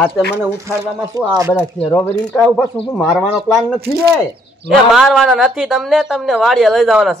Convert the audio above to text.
આ તે મને ઉઠાડવામાં શું આ બધા ઘેરો વરીને કાં ઊભા છું? હું મારવાનો પ્લાન નથી ને? એ મારવાના નથી તમને, તમને વાડીએ લઈ જવાના.